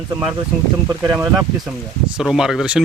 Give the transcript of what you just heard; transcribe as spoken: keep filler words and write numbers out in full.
त्यांचं मार्गदर्शन उत्तम प्रकारे आम्हाला लाभते समजा. सर्व मार्गदर्शन.